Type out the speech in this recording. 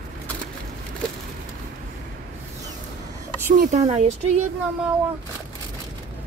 Śmietana jeszcze jedna mała.